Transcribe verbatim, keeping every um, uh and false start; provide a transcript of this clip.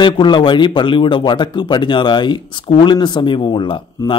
ക്കുള്ള വഴി പള്ളിയുടെ വടക്ക് പടിഞ്ഞാറായി സ്കൂളിന് സമീപമുള്ള.